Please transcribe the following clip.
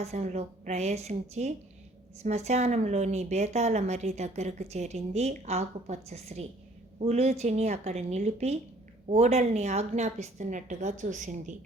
ఆకాశంలో ప్రవేశించి శ్మశానంలోని బేతాళ మర్రి దగ్గరకు చేరింది ఆకుపచ్చ స్త్రీ. ఉలూచిని అక్కడ నిలిపి ఓడల్ని ఆజ్ఞాపిస్తున్నట్టుగా చూసింది.